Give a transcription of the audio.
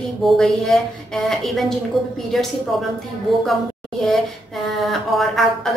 वो गई है। इवन जिनको भी पीरियड्स की प्रॉब्लम थी वो कम हुई है। और अगर